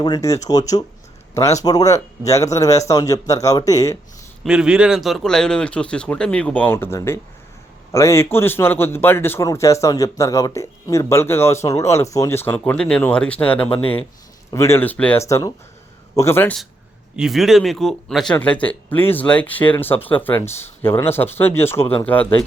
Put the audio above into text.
కూడా ఇంటికి తెచ్చుకోవచ్చు. ట్రాన్స్పోర్ట్ కూడా జాగ్రత్తగానే వేస్తామని చెప్తున్నారు కాబట్టి మీరు వీలైనంత వరకు లైవ్లో వెళ్ళి చూసి తీసుకుంటే మీకు బాగుంటుందండి. అలాగే ఎక్కువ తీసుకున్న వాళ్ళకి కొద్దిపాటి డిస్కౌంట్ కూడా చేస్తామని చెప్తున్నారు కాబట్టి మీరు బల్క్గా కావాల్సిన వాళ్ళు కూడా వాళ్ళకి ఫోన్ చేసి కనుక్కోండి. నేను హరికృష్ణ గారి నెంబర్ని వీడియో డిస్ప్లే చేస్తాను. ఓకే ఫ్రెండ్స్, ఈ వీడియో మీకు నచ్చినట్లయితే please like, share and subscribe friends. ఎవరైనా సబ్స్క్రైబ్ చేసుకోకపోతే కనుక దయచేసి.